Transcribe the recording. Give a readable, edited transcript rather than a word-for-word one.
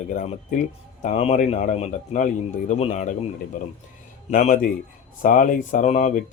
கிராமத்தில் தாமரை நாடக மன்றத்தினால் இன்று இரவு நாடகம் நடைபெறும். நமது சாலை சரவணா.